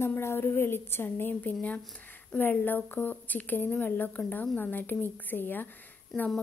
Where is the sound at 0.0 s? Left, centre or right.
Left.